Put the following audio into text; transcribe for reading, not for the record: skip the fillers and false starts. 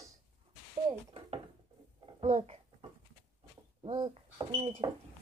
Big. Look. Look. I'm gonna take.